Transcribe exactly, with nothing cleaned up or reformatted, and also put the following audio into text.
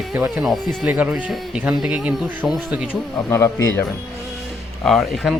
দেখতে পাচ্ছেন অফিস লেখা রয়েছে, এখান থেকে কিন্তু সমস্ত কিছু আপনারা পেয়ে যাবেন। আর এখান।